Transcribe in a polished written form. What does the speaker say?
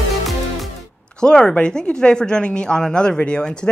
Hello everybody, thank you today for joining me on another video, and today